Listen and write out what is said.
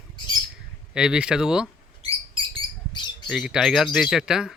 এই বীজটা দেবো। এই টাইগার দিয়েছে একটা।